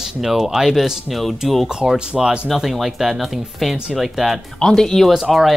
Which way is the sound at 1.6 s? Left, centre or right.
Centre.